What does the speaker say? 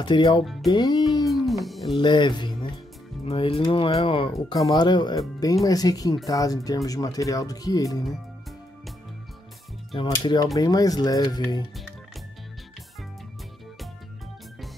Material bem leve, né? Ele não é, o Camaro é bem mais requintado em termos de material do que ele, né? É um material bem mais leve aí.